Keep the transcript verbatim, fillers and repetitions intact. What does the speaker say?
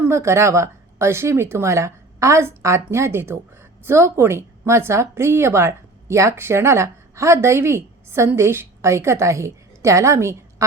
करावा अशी मी तुम्हाला आज आज्ञा देतो. जो कोणी माझा प्रिय बाळ या क्षणाला हा दैवी संदेश ऐकत आहे, त्याला मी.